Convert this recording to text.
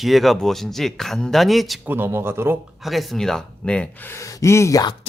기회가 무엇인지 간단히 짚고 넘어가도록 하겠습니다. 네. 이 약자.